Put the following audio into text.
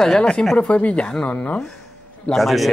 Ayala siempre fue villano, ¿no? La Casi.